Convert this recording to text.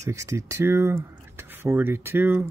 62 to 42.